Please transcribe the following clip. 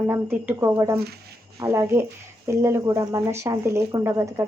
తిట్టుకోవడం, అలాగే పిల్లలు కూడా మనశ్శాంతి లేకుండా బతకడం.